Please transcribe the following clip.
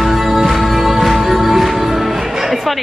It's funny.